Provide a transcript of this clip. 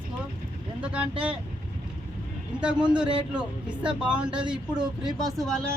ఎందుకంటే ఇంతకుముందు రేట్లు ఇస్తే బాగుంటుంది. ఇప్పుడు ఫ్రీ బస్సు వల్ల.